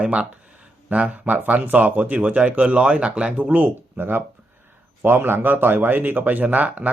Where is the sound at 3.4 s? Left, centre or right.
Right.